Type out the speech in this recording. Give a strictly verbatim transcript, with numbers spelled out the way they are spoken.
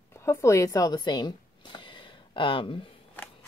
Hopefully it's all the same. Um,